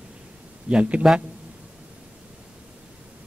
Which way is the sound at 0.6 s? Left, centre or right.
Right.